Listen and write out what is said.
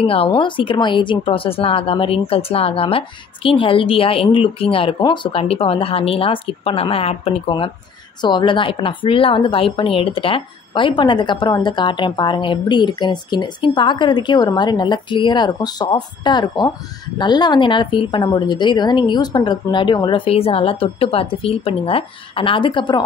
ஆகும். சீக்கிரமாக ஏஜிங் ப்ராசஸ்லாம் ஆகாமல், ரிங்கிள்ஸ்லாம் ஆகாமல் ஸ்கின் ஹெல்த்தியாக யங் லுக்கிங்காக இருக்கும். ஸோ கண்டிப்பாக வந்து ஹனிலாம் ஸ்கிப் பண்ணாமல் ஆட் பண்ணிக்கோங்க. ஸோ அவ்வளோதான். இப்போ நான் ஃபுல்லாக வந்து வைப் பண்ணி எடுத்துட்டேன். வைப் பண்ணதுக்கப்புறம் வந்து காட்டுறேன் பாருங்கள் எப்படி இருக்குன்னு. ஸ்கின் பார்க்குறதுக்கே ஒரு மாதிரி நல்லா கிளியராக இருக்கும், சாஃப்டாக இருக்கும். நல்லா வந்து என்னால் ஃபீல் பண்ண முடிஞ்சுது. இது வந்து நீங்கள் யூஸ் பண்ணுறதுக்கு முன்னாடி உங்களோட ஃபேஸை நல்லா தொட்டு பார்த்து ஃபீல் பண்ணுங்கள். அண்ட் அதுக்கப்புறம்.